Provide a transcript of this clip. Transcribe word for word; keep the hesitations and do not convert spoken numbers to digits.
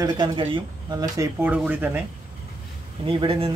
എടുക്കാൻ കഴിയും, നല്ല ഷേപ്പോട് കൂടി തന്നെ. ഇനി ഇവിടെ നിന്ന്.